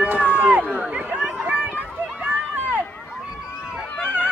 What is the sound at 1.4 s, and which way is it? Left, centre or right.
Run, right.